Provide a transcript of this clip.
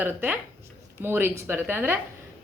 ಬರುತ್ತೆ, 3 ಇಂಚ್ ಬರುತ್ತೆ. ಅಂದರೆ.